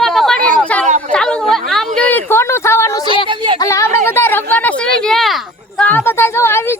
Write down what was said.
કબડ્ડી ચાલુ હોય. આમ જો ઈ ખોટું થવાનું છે એટલે આપણે બધા રમવાના છે ને. તો આ બધા જો આવી.